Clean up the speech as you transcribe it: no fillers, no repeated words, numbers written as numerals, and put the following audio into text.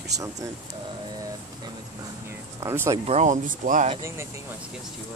Or something. Oh, yeah, same with me here. I'm just like, bro, I'm just black. I think they think my skin's too